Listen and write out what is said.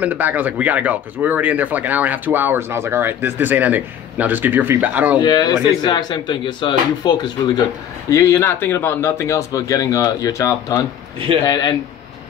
In the back, and I was like, we gotta go, because we were already in there for like an hour and a half, 2 hours, and I was like, all right, this ain't ending. Now just give your feedback. I don't know. Yeah, it's the exact same thing. It's you focus really good. You're not thinking about nothing else but getting your job done. Yeah. And.